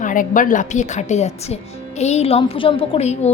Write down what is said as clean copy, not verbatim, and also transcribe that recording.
আর একবার লাফিয়ে খাটে যাচ্ছে। এই লম্ফজম্প করেই ও।